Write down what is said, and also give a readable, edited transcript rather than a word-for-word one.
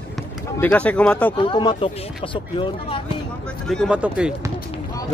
Hindi kasi kumatok. Kung kumatok, pasok yun. Hindi kumatok eh.